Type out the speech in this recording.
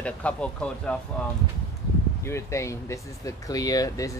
A couple coats of urethane. This is the clear, this